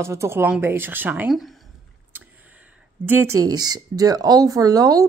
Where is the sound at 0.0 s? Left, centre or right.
Centre.